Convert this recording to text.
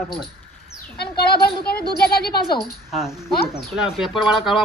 અને કડાભાઈ દુકાને દૂધ લેતા આવજે પાછો. હા. પેલા પેપર વાળા કાઢવા.